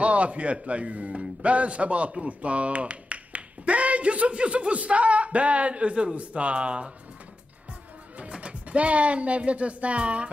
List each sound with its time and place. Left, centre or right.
0.0 s speech: right
8.2 s speech: right